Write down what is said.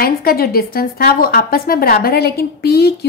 Lines का जो distance था वो आपस में बराबर है, लेकिन PQ।